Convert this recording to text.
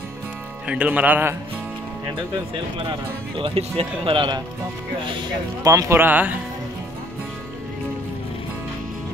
Handle मरा रहा है, हैंडल तो सेल्फ मरा रहा है, तो वही सेल्फ मरा रहा है, पंप हो रहा है।